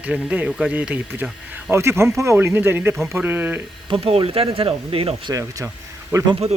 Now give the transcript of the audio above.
드렸는데 여기까지 되게 이쁘죠. 뒤 범퍼가 원래 있는 자리인데 범퍼가 원래 다른 차는 없는데 얘는 없어요. 그쵸? 원래 범퍼도.